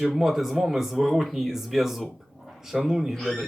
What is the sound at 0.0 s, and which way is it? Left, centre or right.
Speech, centre.